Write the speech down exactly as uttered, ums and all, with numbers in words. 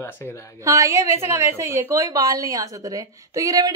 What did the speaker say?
वैसे ही रह गया। हाँ, ये वैसे का वैसे ही है, कोई बाल नहीं आ सकते। तो ये रेमेडी।